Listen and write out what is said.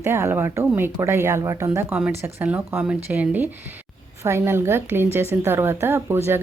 అలవాటు. మీకు కూడా ఈ అలవాటు ఉందా? కామెంట్ సెక్షన్లో కామెంట్ చేయండి. ఫైనల్గా క్లీన్ చేసిన తర్వాత పూజ.